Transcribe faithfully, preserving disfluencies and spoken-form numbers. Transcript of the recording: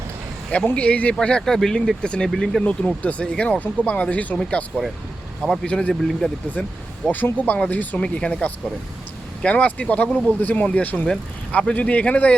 এবং কি এই যে পাশে একটা বিল্ডিং দেখতেছেন, এই বিল্ডিংটা নতুন উঠতেছে, এখানে অসংখ্য বাংলাদেশি শ্রমিক কাজ করে। আমার পিছনে যে বিল্ডিংটা দেখতেছেন, অসংখ্য বাংলাদেশি শ্রমিক এখানে কাজ করে। কেন আজকে কথাগুলো বলতেছি মন দিয়ে শুনবেন। আপনি যদি এখানে যাই।